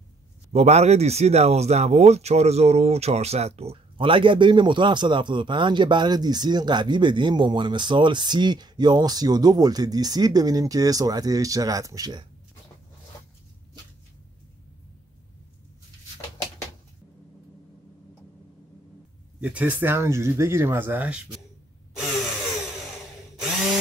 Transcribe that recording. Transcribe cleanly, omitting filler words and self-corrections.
با برق DC 12 ولت 4400 دور. حالا اگر بریم به موتور 775 یه برق DC قوی بدیم، به عنوان مثال 30 یا 32 ولت DC، ببینیم که سرعتش چقدر می‌شه. یه تست همینجوری بگیریم ازش.